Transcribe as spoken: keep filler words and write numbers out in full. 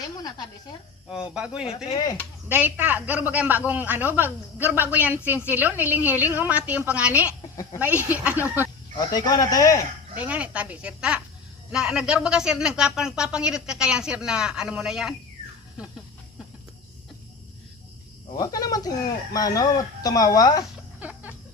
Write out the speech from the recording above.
Mo na tabi, sir. Oh, bago ini, te. Dayta, garo ba kayong bagong ano, bag, garo bago yan sinsilo, niling-hiling, oh, mati yung pangani. May ano. Oh, te ko na, te. Day nga ni tabi, sir, ta. Na, nagaro ba ka, sir, nagpapang, nagpapangirit ka kaya, sir, na ano mo na yan? Oh, huwag ka naman ting mano, tumawa.